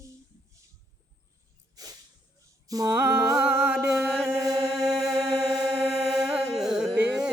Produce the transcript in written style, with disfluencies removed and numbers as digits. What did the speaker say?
Ma de.